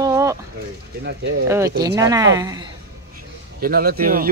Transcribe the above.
Ừ, chị nó nè. Chị nó là.